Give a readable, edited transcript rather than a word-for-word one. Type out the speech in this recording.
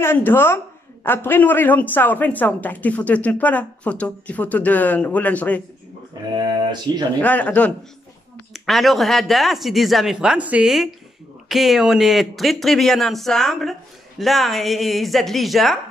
عندهم. Après نوري لهم التصاور. فين التصاور نتاعك؟ Tes photos, pas là, photos, tes photos de boulangerie. Si, j'en ai. Donne. Alors هذا c'est des amis français qui on est très très bien ensemble. Là يزاد ليجا.